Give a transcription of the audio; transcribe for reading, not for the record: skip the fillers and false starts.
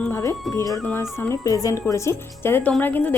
ভিডিওটা তোমার সামনে প্রেজেন্ট করেছি, যাতে তোমরা কিন্তু।